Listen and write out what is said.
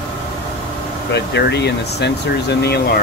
But dirty in the sensors and the alarm.